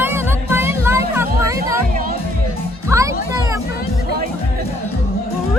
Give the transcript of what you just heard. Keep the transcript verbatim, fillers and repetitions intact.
Unutmayın, like atmayı da. Hype da yapın.